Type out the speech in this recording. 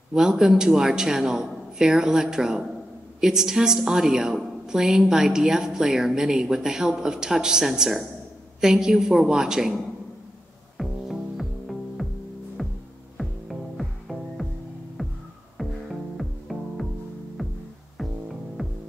Welcome to our channel, Fair Electro. It's test audio, playing by DFPlayer Mini with the help of touch sensor. Thank you for watching.